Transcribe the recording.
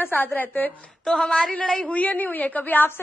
साथ रहते हुए, तो हमारी लड़ाई हुई है नहीं हुई है कभी आपसे?